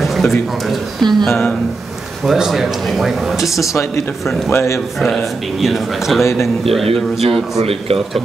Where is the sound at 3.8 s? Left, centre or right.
Left.